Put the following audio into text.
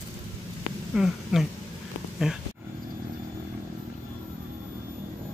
Nih ya.